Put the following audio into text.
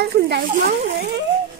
Không đợi.